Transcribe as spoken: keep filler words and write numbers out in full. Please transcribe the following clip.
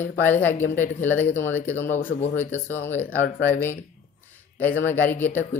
পায়ে দেখে গেমটা একটু খেলা দেখে তোমাদেরকে, তোমরা অবশ্য বোর হইতেছো। আর ড্রাইভিং গাইজ, আমার গাড়ি গেটটা।